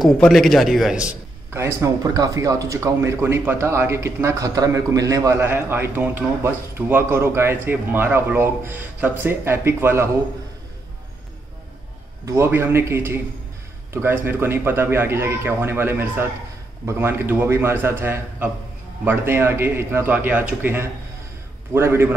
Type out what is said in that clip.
ऊपर लेके जा रही है गाइस। गाइस मैं ऊपर काफ़ी आ तो चुका हूँ, मेरे को नहीं पता आगे कितना खतरा मेरे को मिलने वाला है, I don't know. बस दुआ करो गाइस ये हमारा व्लॉग सबसे एपिक वाला हो। दुआ भी हमने की थी, तो गाइस मेरे को नहीं पता भी आगे जाके क्या होने वाला है मेरे साथ। भगवान की दुआ भी हमारे साथ है। अब बढ़ते हैं आगे, इतना तो आगे आ चुके हैं। पूरा वीडियो।